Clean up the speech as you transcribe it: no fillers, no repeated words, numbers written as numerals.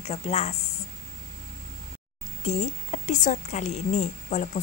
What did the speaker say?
13. Di episod kali ini, walaupun